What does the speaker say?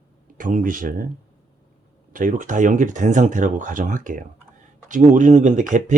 경비실. 자, 이렇게 다 연결이 된 상태라고 가정할게요. 지금 우리는 근데 개폐